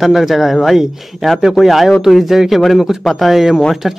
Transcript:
खतरनाक जगह है भाई। यहाँ पे कोई आए हो तो इस जगह के बारे में कुछ पता है, ये मॉन्स्टर।